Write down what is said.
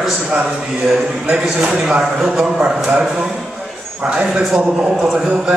Die gaan in die plekken zitten, die maken er heel dankbaar gebruik van. Maar eigenlijk valt het me op dat er heel weinig.